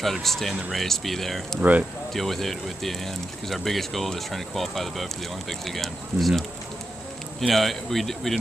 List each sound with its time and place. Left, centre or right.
0.0 s speech: centre
1.6 s speech: right
2.1 s speech: centre